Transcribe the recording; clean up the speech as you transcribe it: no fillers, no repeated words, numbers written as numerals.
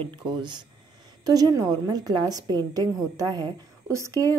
It goes. तो जो normal glass painting होता है उसके